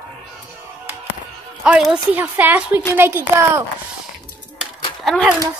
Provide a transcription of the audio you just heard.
Alright, let's see how fast we can make it go. I don't have enough.